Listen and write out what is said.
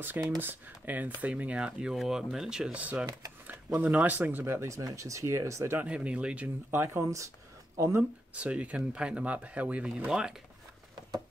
Schemes and theming out your miniatures. So one of the nice things about these miniatures here is they don't have any Legion icons on them, so you can paint them up however you like.